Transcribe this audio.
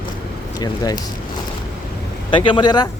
Yan guys. Thank you, Madira.